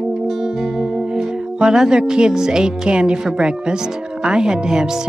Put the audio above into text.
While other kids ate candy for breakfast, I had to have